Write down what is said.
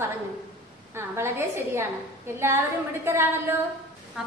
പറഞ്ഞു. ആ, വളരെ ശരിയാണ്. എല്ലാവരും മിടുക്കരാണല്ലോ.